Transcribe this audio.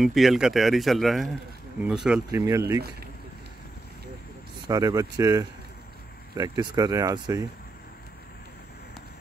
NPL का तैयारी चल रहा है, नुसरत प्रीमियर लीग। सारे बच्चे प्रैक्टिस कर रहे हैं आज से ही।